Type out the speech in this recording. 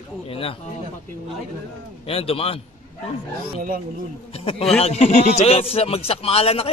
Yan na. Yan, dumaan. Na lang, ulul. So, magsakmala na kayo.